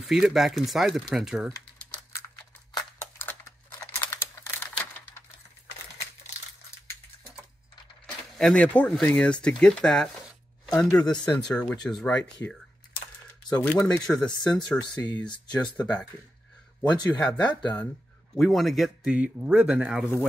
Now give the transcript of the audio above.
Feed it back inside the printer. And the important thing is to get that under the sensor, which is right here. So we want to make sure the sensor sees just the backing. Once you have that done, we want to get the ribbon out of the way.